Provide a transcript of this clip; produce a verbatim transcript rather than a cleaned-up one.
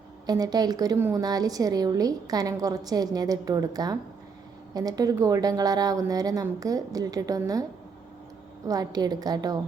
എന്നിട്ട് അതിലേക്കൊരു മൂന്നാല് ചെറിയ ഉള്ളി കനം കുറച്ച് അരിഞ്ഞത് ഇട്ട് കൊടുക്കാം. എന്നിട്ടൊരു ഗോൾഡൻ കളർ ആവുന്നവരെ നമുക്ക് ഇതിലിട്ടിട്ടൊന്ന് വാട്ടിയെടുക്കാം കേട്ടോ.